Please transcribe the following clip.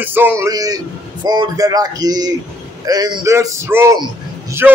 It's only for the lucky in this room.